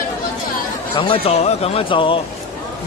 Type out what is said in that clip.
赶快走，要赶快走。